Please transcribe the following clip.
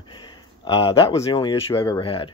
That was the only issue I've ever had.